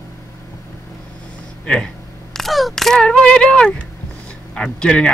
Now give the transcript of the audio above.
Eh. Oh, Dad, what are you doing? I'm getting out.